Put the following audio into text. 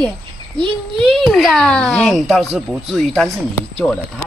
硬硬的。硬倒是不至于，但是你做的太。